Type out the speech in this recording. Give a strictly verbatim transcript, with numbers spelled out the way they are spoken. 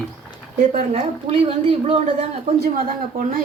இது பாருங்கள், புளி வந்து இவ்வளோண்டு தாங்க, கொஞ்சமாக தாங்க போடணும்.